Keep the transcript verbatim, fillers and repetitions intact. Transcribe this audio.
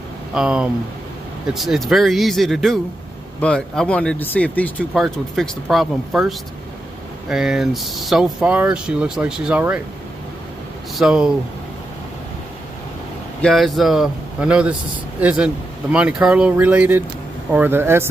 Um, it's, it's very easy to do, but I wanted to see if these two parts would fix the problem first. And so far, she looks like she's all right. So, guys, uh, I know this is, isn't the Monte Carlo related or the S.